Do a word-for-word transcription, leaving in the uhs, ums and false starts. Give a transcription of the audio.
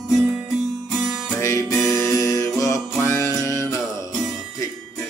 Maybe we'll plan a picnic.